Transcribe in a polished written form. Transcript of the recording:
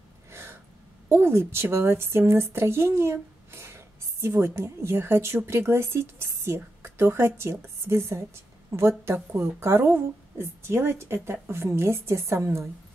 Улыбчивого всем настроения! Сегодня я хочу пригласить всех, кто хотел связать вот такую корову, сделать это вместе со мной.